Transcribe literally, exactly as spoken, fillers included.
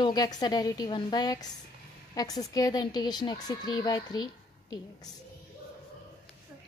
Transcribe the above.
Log x the derivative one by x, x square the integration x three by three dx.